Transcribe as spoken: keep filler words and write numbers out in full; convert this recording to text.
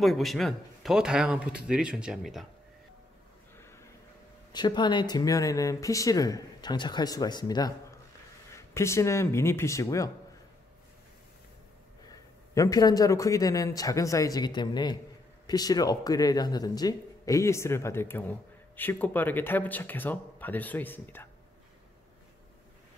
보시면 더 다양한 포트들이 존재합니다. 칠판의 뒷면에는 피씨를 장착할 수가 있습니다. 피씨는 미니 피씨고요. 연필 한 자루 크기 되는 작은 사이즈이기 때문에 피씨를 업그레이드 한다든지 에이에스를 받을 경우 쉽고 빠르게 탈부착해서 받을 수 있습니다.